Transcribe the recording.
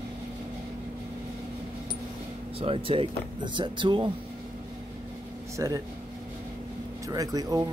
So I take the set tool, set it directly over.